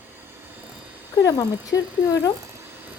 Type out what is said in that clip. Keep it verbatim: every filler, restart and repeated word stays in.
Kremamı çırpıyorum.